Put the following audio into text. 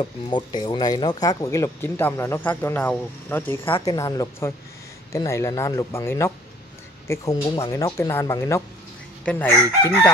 1 triệu này nó khác với cái lụp 900 là nó khác chỗ nào? Nó chỉ khác cái nan lụp thôi. Cái này là nan lụp bằng inox, cái khung cũng bằng inox, cái nan bằng inox. Cái này 900.